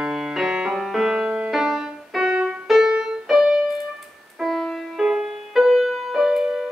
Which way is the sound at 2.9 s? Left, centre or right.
Centre.